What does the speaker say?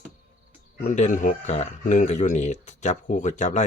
มันเด่นหกกะหนึ่งก็อยู่นี่จับคู่ก็จับไล่